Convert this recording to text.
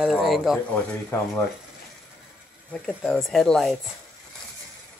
Another angle. Oh, here you come, look. Look at those headlights.